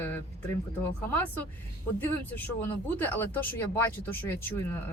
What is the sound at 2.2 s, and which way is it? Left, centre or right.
Speech, centre.